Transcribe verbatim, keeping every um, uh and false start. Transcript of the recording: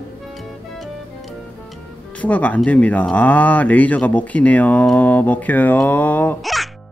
투과가 안 됩니다. 아, 레이저가 먹히네요. 먹혀요.